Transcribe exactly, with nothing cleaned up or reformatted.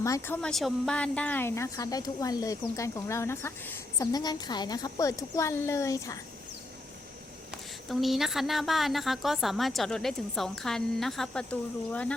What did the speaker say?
มารถเข้ามาชมบ้านได้นะคะ ได้ทุกวันเลยโครงการของเรานะคะสำนักงานขายนะคะ เปิดทุกวันเลยค่ะ ตรงนี้นะคะหน้าบ้านนะคะก็สามารถจอดรถได้ถึง สอง คันนะคะ ประตูรั้วนะ